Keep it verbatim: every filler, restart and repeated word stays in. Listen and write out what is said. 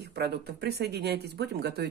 Продуктов. Присоединяйтесь, будем готовить.